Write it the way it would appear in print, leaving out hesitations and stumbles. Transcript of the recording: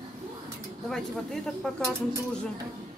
Давайте вот этот покажем тоже.